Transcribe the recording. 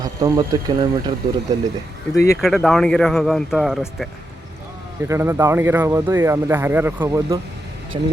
19 kilometre ದೂರದಲ್ಲಿದೆ. ಇದು ಈ ಕಡೆ ದಾವಣಗೆರೆ ಹೋಗುವಂಥ ರಸ್ತೆ. ಈ ಕಡೆಯಿಂದ ದಾವಣಗೆರೆ ಹೋಗ್ಬೋದು, ಆಮೇಲೆ ಹರಿಹರಕ್ಕೆ ಹೋಗ್ಬೋದು, ಚನ್ನಗಿರಿ.